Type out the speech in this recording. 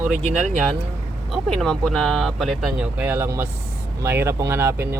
Original niyan, okay naman po na palitan nyo. Kaya lang mas mahirap pong hanapin yung